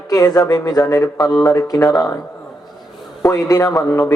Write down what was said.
কে যাবে মিজানের পাল্লার কিনারায়? ওই দিন আমার নবী।